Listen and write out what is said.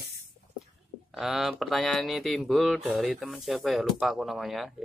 Pertanyaan ini timbul dari teman siapa ya, lupa aku namanya.